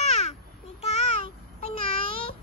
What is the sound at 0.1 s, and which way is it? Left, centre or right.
Babbling, centre.